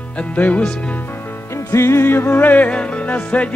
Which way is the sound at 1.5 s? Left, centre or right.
Left.